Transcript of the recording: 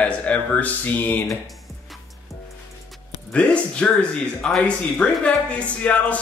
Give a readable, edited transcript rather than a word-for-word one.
Has ever seen. This jersey is icy. Bring back these Seattle